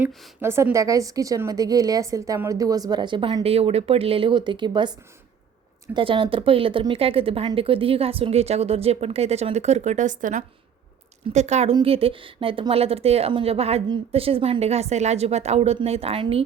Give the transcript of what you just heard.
संध्याकाळीच किचनमध्ये गेले असेल, त्यामुळे दिवसभराचे भांडे एवढे पडलेले होते की बस. त्याच्यानंतर पहिलं तर मी काय करते, भांडे कधीही घासून घ्यायच्या अगोदर जे पण काही त्याच्यामध्ये खरकट असतं ना ते काढून घेते, नाहीतर मला तर ते म्हणजे तसेच भांडे घासायला अजिबात आवडत नाहीत. आणि